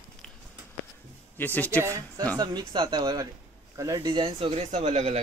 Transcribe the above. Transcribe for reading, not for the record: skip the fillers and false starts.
ये 60 सर सब मिक्स आता है, कलर डिजाइन वगैरह सब अलग अलग।